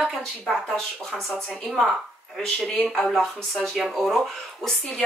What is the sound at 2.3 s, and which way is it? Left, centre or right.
Speech, centre.